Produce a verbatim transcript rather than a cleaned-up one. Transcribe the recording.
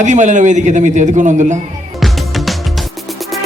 ಮದಿಮಲನ ವೇದಿಕೆ ಮಿತಿ ಎದ್ಕೊಂಡೊಂದಿಲ್ಲ.